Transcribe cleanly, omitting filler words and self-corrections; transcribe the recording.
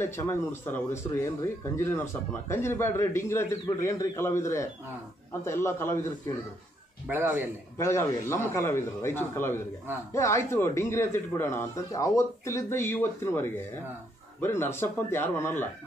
ಚೆನ್ನಾಗಿ ನುಡಿಸ್ತಾರೆ, ಅವ್ರ ಹೆಸರು ಏನ್ರಿ? ಕಂಜಿರಿ ನರಸಪ್ಪನ. ಕಂಜಿರಿ ಬ್ಯಾಡ್ರಿ, ಡಿಂಗ್ರಿ ಅಂತ ಇಟ್ಬಿಡ್ರಿ ಏನ್ರಿ ಕಲಾವಿದ್ರೆ ಅಂತ ಎಲ್ಲ ಕಲಾವಿದರು ಕೇಳಿದ್ರು. ಬೆಳಗಾವಿಯಲ್ಲಿ ನಮ್ಮ ಕಲಾವಿದರು, ರಾಯಚೂರು ಕಲಾವಿದರಿಗೆ. ಏ ಆಯ್ತು ಡಿಂಗ್ರಿ ಅಂತ ಇಟ್ಬಿಡೋಣ ಅಂತಂತ ಅವತ್ತಿಲಿದ್ದ ಇವತ್ತಿನವರೆಗೆ ಬರೀ ನರಸಪ್ಪ ಅಂತ ಯಾರು ಅನ್ನಲ್ಲ.